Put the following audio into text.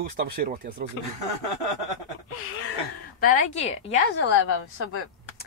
Уставший рот, я зрозумів. Дорогие, я желаю вам, чтобы